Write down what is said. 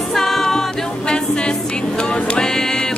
De un pececito nuevo.